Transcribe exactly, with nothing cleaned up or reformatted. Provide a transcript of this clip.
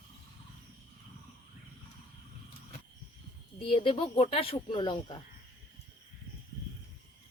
দিয়ে দেব গোটা শুকনো লঙ্কা।